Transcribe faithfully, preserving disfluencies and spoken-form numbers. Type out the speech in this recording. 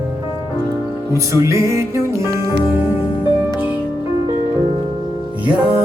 У цю літню ніч я.